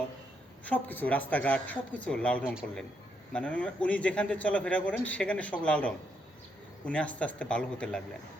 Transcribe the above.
সব কিছু, রাস্তাঘাট সব কিছু লাল রং করলেন। মানে উনি যেখান থেকে চলাফেরা করেন সেখানে সব লাল রং। উনি আস্তে আস্তে ভালো হতে লাগলেন।